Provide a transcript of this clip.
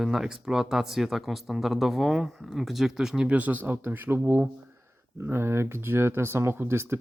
Na eksploatację taką standardową, gdzie ktoś nie bierze z autem ślubu, gdzie ten samochód jest.